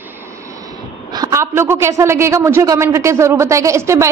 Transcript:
आप लोगों को कैसा लगेगा मुझे कमेंट करके जरूर बताइएगा। Step by